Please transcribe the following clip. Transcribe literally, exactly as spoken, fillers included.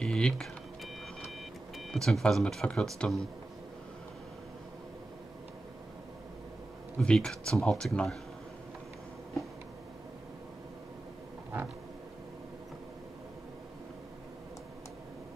Weg, beziehungsweise mit verkürztem Weg zum Hauptsignal.